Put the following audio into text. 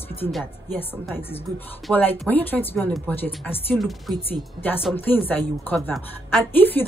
Disputing that. Yes, sometimes it's good, but like when you're trying to be on a budget and still look pretty, there are some things that you cut down. And if you